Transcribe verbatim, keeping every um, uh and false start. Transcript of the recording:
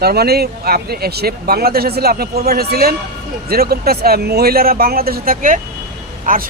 তার মানে আপনি, সে বাংলাদেশে ছিল, আপনি প্রবাসে ছিলেন। যেরকমটা আহ, মহিলারা বাংলাদেশে থাকে আর।